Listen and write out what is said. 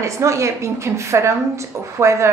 It's not yet been confirmed whether